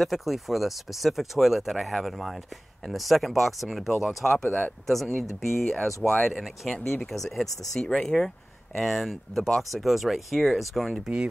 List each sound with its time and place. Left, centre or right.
0.0 s speech: centre
4.5 s speech: left
4.8 s speech: centre